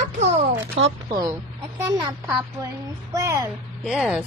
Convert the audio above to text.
Purple. Purple. Ito na purple square. Yes.